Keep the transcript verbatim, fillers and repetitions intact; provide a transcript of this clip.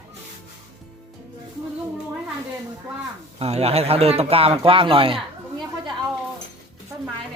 คือลุงลุงให้ทางเดินมันกว้าง อ่าอยากให้ทางเดินตรงกลางมันกว้างหน่อย ตรงเนี้ยเขาจะเอาต้นไม้